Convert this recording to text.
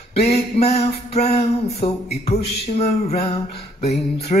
Big Mouth Brown thought he'd push him around, been through.